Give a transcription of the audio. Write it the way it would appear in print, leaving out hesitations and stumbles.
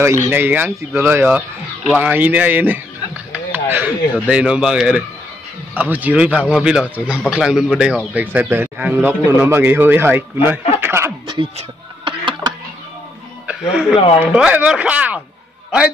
Ini ingang sip dolo yo. Wang ini ini. To dei non abang ke. Apo chirui phak ma bilo, so nangpaklang dun bodai ho, back side pen. Ang lok lo non abang ke hoi hai kunoi. Kan. Oi, Morkha. Oi.